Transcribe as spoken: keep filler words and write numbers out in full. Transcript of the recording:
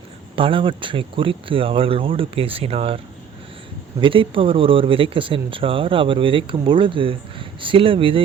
பலவற்றை குறித்து அவர்களோடு பேசினார். விதைப்பவர் ஒருவர் விதைக்க சென்றார். அவர் விதைக்கும் பொழுது சில விதை.